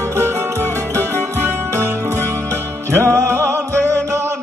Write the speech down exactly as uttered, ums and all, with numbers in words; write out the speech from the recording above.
Κι αν δεν